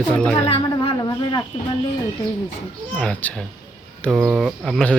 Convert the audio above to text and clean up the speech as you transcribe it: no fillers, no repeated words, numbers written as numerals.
করতে পারলে আমার ভালোভাবে রাখতে পারলে ওইটাই হয়েছে। আচ্ছা, তো আপনার সাথে।